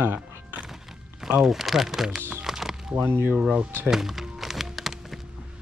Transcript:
Oh, crackers, €1.10.